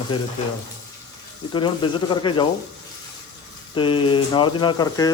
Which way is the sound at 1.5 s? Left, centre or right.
Centre.